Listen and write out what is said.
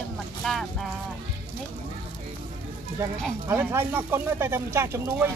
មកកើតនេះ អញ្ចឹងឥឡូវថ្លែងអរគុណទៅតែម្ចាស់ជំនួយ។